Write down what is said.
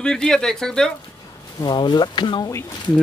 वीर जी ये देख सकते हो। वाह, लखनऊ।